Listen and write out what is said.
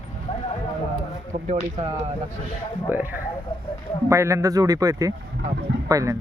थोपटेवाडीचा लक्ष. बर, पहिल्यांदा जोडी पळते? हा. पहिल्यांदा.